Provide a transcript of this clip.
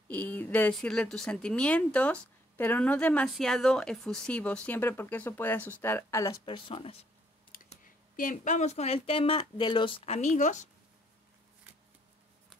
Y de decirle tus sentimientos, pero no demasiado efusivo siempre, porque eso puede asustar a las personas. Bien, vamos con el tema de los amigos.